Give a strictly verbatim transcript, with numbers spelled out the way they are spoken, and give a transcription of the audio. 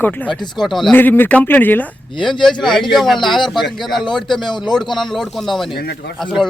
పట్టించుకోవటం లే. మీరు మీరు కంప్లైంట్ చేయాలా? ఏం చేసినా అడిగాం వాళ్ళని, ఆధార్ పథకం కింద లోడితే మేము లోడ్ కొన్నాను లోడ్ కొందామని అసలు.